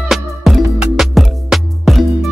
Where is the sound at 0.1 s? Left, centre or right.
Centre.